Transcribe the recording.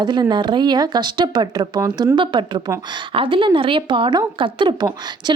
அதில் நிறைய கஷ்டப்பட்டிருப்போம், துன்பப்பட்டிருப்போம், அதில் நிறைய பாடம் கற்றுருப்போம்.